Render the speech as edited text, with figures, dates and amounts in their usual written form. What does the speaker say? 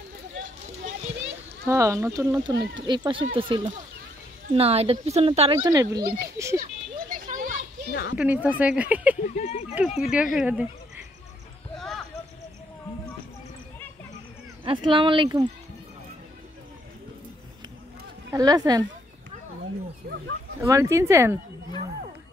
হ্যাঁ, নতুন নতুন এই পাশে তো ছিল না, এটা পিছনে তো আরেকজনের বিল্ডিং। একটু নিতেছে, একটু ভিডিও করে দে। আসসালামু আলাইকুম, ভালো আছেন? আমার চিনছেন?